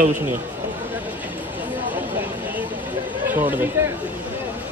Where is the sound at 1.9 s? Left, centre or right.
Centre.